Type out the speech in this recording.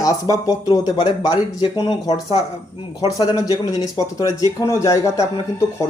আসবাবপত্র হতে পারে, বাড়ির যে কোনো ঘর সাজানোর যে কোনো জিনিসপত্র হতে পারে, যে কোনো জায়গাতে আপনার কিন্তু খরচ।